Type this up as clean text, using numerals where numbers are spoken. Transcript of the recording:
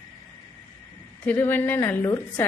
Thiruvennainallur.